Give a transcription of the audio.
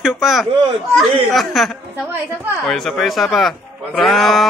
Pa. Good. Isa pa, isa pa. O, isa pa, isa pa. Round.